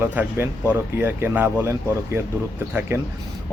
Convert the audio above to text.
থাকবেন, পরকীয়াকে না বলেন, পরকীয়ার দূরত্বে থাকেন।